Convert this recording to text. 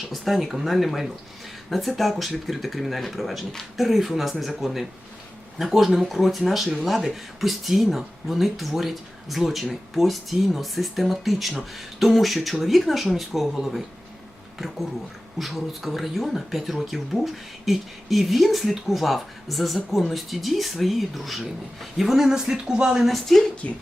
Останнє комунальне майно. На це також відкрите кримінальне провадження. Тарифи у нас незаконні. На кожному кроці нашої влади постійно вони творять злочини. Постійно, систематично. Тому що чоловік нашого міського голови прокурор Ужгородського району 5 років був, і він слідкував за законністю дій своєї дружини. І вони наслідкували настільки,